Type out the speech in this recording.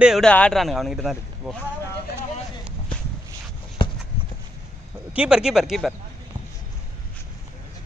விடு விடு, ஆடுறானுங்க, அவனுக்கிட்ட தான் இருக்கு. போ. Keeper keeper keeper.